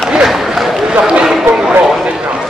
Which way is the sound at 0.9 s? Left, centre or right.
Right.